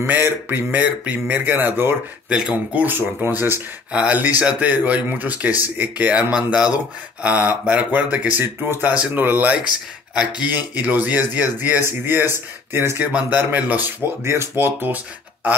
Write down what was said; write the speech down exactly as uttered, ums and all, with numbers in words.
Primer, primer, primer ganador del concurso. Entonces, alízate, hay muchos que, que han mandado. Uh, acuérdate que si tú estás haciendo los likes aquí y los diez, diez, diez y diez, tienes que mandarme los diez fotos.